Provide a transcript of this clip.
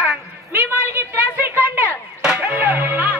मी मालकी श्रीखंड. हा.